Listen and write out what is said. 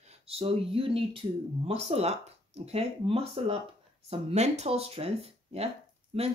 So you need to muscle up, okay? Muscle up some mental strength, yeah?